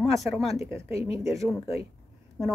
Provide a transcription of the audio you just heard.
Masă romantică, că e mic dejun, că e în